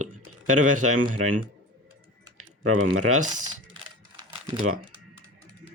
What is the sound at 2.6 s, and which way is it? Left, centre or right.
Speech, right.